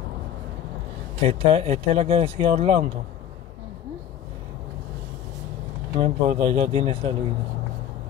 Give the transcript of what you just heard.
Esta es la que decía Orlando. No importa, ya tiene salida.